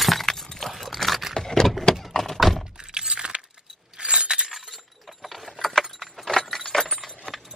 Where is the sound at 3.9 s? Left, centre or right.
Right.